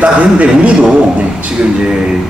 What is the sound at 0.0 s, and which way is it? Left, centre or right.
Speech, right.